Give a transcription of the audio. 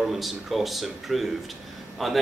And costs improved. And